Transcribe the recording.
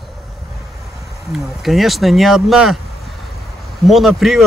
Вот, конечно, ни одна моноприводная.